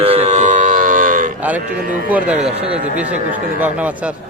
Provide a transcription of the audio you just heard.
আর একটু কিন্তু উপর যাবে দর্শক, এই যে 20-21 কিন্তু বকনা বাচ্চার।